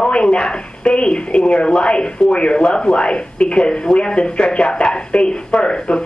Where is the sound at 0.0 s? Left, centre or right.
Left.